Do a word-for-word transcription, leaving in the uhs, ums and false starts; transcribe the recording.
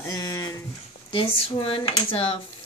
And this one is a.